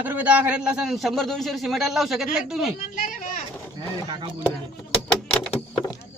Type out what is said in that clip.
रुपये दवाखान्यात लावसान, 100-200 सिमेंटाला लावू शकत नाही का तुम्ही? नाही काका बोलले.